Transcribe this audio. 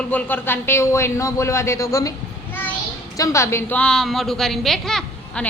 બોલ કરતા ને ટેવ હોય ને ન બોલવા દે તો ગમે? ચંપાબેન તો આમ મોઢું કરીને બેઠા અને.